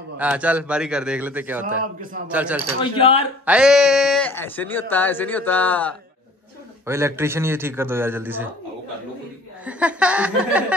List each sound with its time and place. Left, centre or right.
0.2 s speech: centre
2.8 s speech: centre
3.4 s speech: centre
6.9 s a man's voice: centre
9.7 s speech: centre